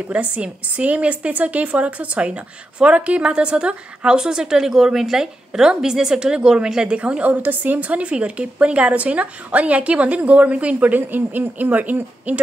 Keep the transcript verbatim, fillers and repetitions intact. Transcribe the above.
कुरा same same यस्तै छ, केही फरक छ? छैन। फरक के मात्र छ त? हाउस होल्ड सेक्टरले गभर्मेन्टलाई र बिजनेस सेक्टरले गभर्मेन्टलाई देखाउने, अरू त सेम छ नि फिगर, केही पनि गाह्रो छैन। अनि यहाँ के भन्दैन, गभर्मेन्टको important in in.